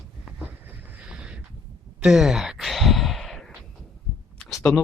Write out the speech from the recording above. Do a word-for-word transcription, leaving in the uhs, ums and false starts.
Так. Встанов.